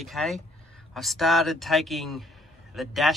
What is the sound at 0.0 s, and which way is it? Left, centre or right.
Speech, centre.